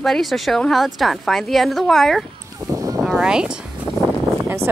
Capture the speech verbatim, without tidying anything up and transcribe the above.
Buddy, so show them how it's done. Find the end of the wire. All right. And so